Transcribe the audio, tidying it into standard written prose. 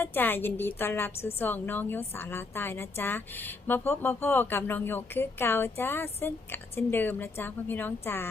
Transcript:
จ้ายินดีต้อนรับสู่ช่องน้องโยสาวลาวใต้นะจ๊ะมาพบมาพ้อกับน้องโยคือเก่าจ้าเช่นเก่าเช่นเดิมนะจ๊ะพ่อพี่น้องจ๋า